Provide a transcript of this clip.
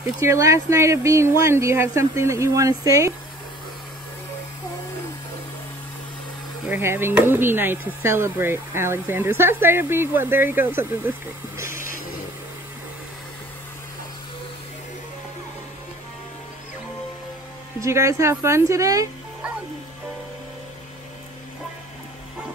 It's your last night of being one. Do you have something that you want to say? We're having movie night to celebrate Alexander's last night of being one. There he goes under the screen. Did you guys have fun today?